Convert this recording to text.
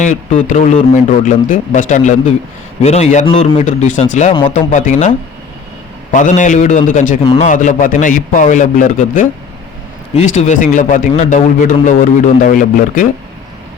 To Tiruvallur main ரோட்லேருந்து, bus ஸ்டாண்ட்லேருந்து வெறும் 200 மீட்டர் டிஸ்டன்ஸில் மொத்தம் பார்த்தீங்கன்னா 17 வீடு வந்து கன்ஸ்ட்ரக்ஷன் பண்ணோம். அதில் பார்த்தீங்கன்னா இப்போ அவைலபிள் இருக்கிறது ஈஸ்ட் ஃபேஸிங்கில் பார்த்தீங்கன்னா டபுள் பெட்ரூமில் ஒரு வீடு வந்து அவைலபிள் இருக்குது.